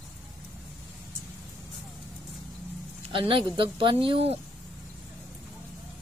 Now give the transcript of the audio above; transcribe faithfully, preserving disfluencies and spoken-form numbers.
Anay, gudag panyo.